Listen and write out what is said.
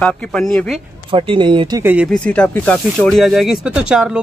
आपकी पन्नी अभी फटी नहीं है, ठीक है। ये भी सीट आपकी काफ़ी चौड़ी आ जाएगी, इस पर तो 4 लोग।